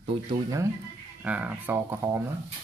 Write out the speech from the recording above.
ទូចទូចហ្នឹងអាសក្រហមហ្នឹង។